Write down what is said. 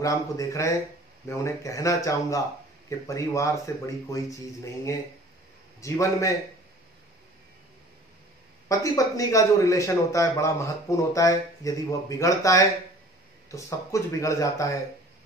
Programme को देख रहे हैं, मैं उन्हें कहना चाहूंगा कि परिवार से बड़ी कोई चीज नहीं है। जीवन में पति पत्नी का जो रिलेशन होता है बड़ा महत्वपूर्ण होता है। यदि वह बिगड़ता है तो सब कुछ बिगड़ जाता है।